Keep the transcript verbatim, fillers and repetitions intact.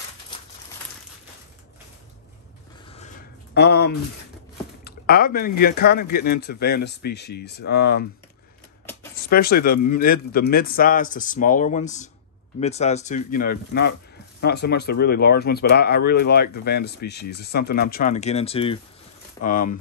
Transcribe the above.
Um, I've been get, kind of getting into Vanda species, um, especially the mid, the mid-size to smaller ones, mid-size to, you know, not, not so much the really large ones, but I, I really like the Vanda species. It's something I'm trying to get into. Um,